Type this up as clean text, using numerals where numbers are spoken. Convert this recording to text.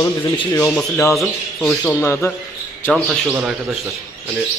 Bizim için iyi olması lazım. Sonuçta onlar da can taşıyorlar arkadaşlar. Hani.